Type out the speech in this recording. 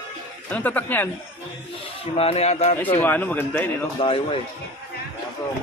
Anong tatak niyan? Shimano yata ito. Ay, Shimano, maganda yun, eh, no? Daiwa eh. Ito,